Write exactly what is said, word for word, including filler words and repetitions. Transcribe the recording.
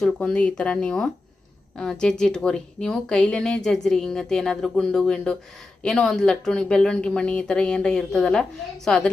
ಸುಲ್ಕೊಂಡು ಈ ಥರ ನೀವು ಜಜ್ಜಿ ಇಟ್ಕೋರಿ. ನೀವು ಕೈಲೇ ಜಜ್ಜಿರಿ. ಹಿಂಗತ್ತೆ ಏನಾದರೂ ಗುಂಡು ಗಿಂಡು ಏನೋ ಒಂದು ಲಟ್ಟುಣಿಗೆ ಬೆಳ್ಳುಣ್ಗಿ ಮಣಿ ಈ ಥರ ಏನರ ಇರ್ತದಲ್ಲ, ಸೊ ಅದ್ರ.